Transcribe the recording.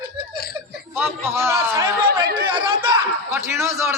बापा। साहेब बेटी आराधा। कठिनो जोड।